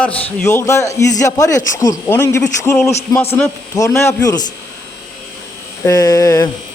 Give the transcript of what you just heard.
Yolda iz yapar ya çukur. Onun gibi çukur oluşturmasını torna yapıyoruz.